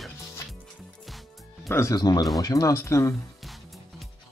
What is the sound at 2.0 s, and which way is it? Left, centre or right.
Speech, left.